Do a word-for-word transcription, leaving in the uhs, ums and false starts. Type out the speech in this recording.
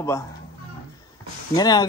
Ba? Ngene.